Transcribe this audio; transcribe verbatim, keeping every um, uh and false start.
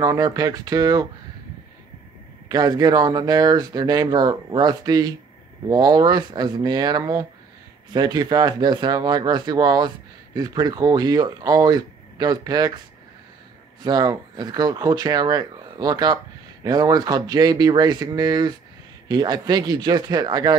On their picks too. Guys, get on theirs. Their names are Rusty Walrus, as in the animal. Say it too fast, it does sound like Rusty Wallace. He's pretty cool. He always does picks. So it's a cool, cool channel, right? Look up. The other one is called J B Racing News. He, I think he just hit. I gotta.